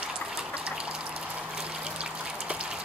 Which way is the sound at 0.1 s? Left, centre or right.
Centre.